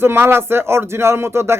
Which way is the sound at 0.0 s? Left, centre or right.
Right.